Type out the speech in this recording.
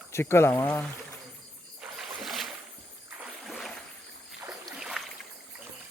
चिखल हा.